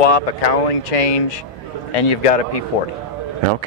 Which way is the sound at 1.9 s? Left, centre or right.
Left.